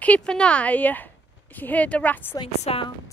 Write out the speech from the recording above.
Keep an eye if you hear the rattling sound.